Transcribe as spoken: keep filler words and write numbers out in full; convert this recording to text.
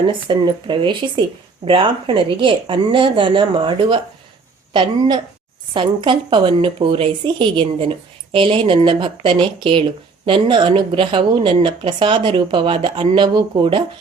ಮನಸ್ಸನ್ನು ಪ್ರವೇಶಿಸಿ ಬ್ರಾಹ್ಮಣರಿಗೆ ಅನ್ನದಾನ ಮಾಡುವ ತನ್ನ ಸಂಕಲ್ಪವನ್ನು ಪೂರೈಸಿ ಹೀಗೆಂದನು. ಎಲೆ ನನ್ನ ಭಕ್ತನೇ, ಕೇಳು. ನನ್ನ ಅನುಗ್ರಹವೂ ನನ್ನ ಪ್ರಸಾದ ರೂಪವಾದ ಅನ್ನವೂ ಕೂಡ.